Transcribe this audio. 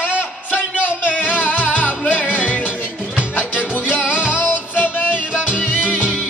Y no me hable. Ay, que cuidado se me iba a mí.